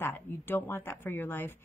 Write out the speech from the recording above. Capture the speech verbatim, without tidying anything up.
that. You don't want that for your life.